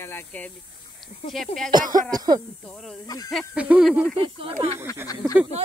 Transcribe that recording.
La que Chepe agacha rápido un toro. No.